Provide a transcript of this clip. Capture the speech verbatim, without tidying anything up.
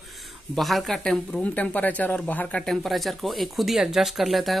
बाहर का temp, room temperature और बाहर का टेम्परेचर को एक खुद ही एडजस्ट कर लेता है।